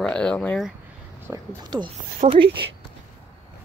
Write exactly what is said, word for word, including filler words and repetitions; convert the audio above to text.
Right down there. It's like, what the freak?